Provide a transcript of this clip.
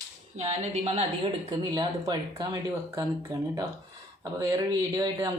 ഞാൻ ഇതിമെന്ന് അധികം എടുക്കുന്നില്ല, അത് പഴുക്കാൻ വേണ്ടി വെക്കാൻ നിൽക്കുകയാണ് കേട്ടോ. അപ്പോൾ വേറൊരു വീഡിയോ ആയിട്ട് നമുക്ക്.